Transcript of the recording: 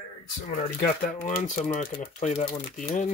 Someone already got that one, so I'm not going to play that one at the end.